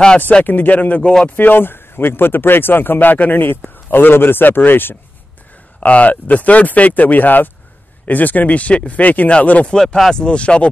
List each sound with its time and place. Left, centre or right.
0.5 s speech: left
1.3 s speech: left
5.8 s speech: left
9.7 s speech: centre